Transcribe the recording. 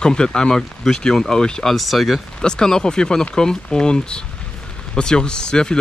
Komplett einmal durchgehe und euch alles zeige. Das kann auch auf jeden Fall noch kommen und was ich auch sehr viele